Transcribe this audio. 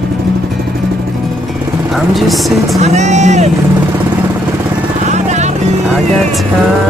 I'm just sitting here. I got time.